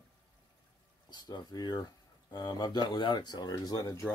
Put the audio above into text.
Stuff here. I've done it without accelerator, just letting it dry.